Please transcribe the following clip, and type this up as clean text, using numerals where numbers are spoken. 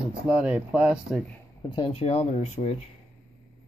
It's not a plastic potentiometer switch.